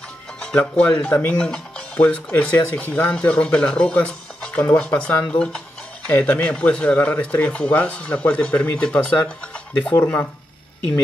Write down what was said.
La cual también pues, se hace gigante, rompe las rocas cuando vas pasando. También puedes agarrar estrellas fugaces, la cual te permite pasar de forma inmediata.